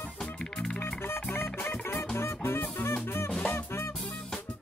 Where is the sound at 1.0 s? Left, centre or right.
Left.